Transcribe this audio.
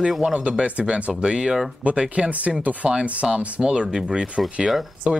One of the best events of the year, but I can't seem to find some smaller debris through here, so we